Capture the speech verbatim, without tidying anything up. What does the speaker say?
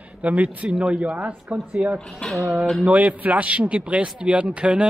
Damit im Neujahrskonzert äh, neue Flaschen gepresst werden können.